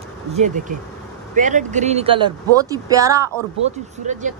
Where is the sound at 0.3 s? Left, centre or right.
Centre.